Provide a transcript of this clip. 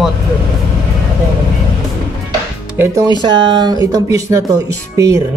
Itong fuse na to, spare.